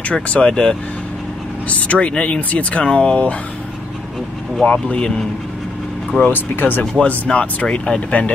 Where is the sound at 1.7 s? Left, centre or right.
Left.